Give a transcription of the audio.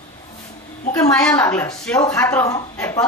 मुके माया लागल, सेव खात रहो एप्पल।